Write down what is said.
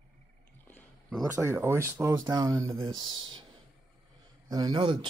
But it looks like it always slows down into this. And I know the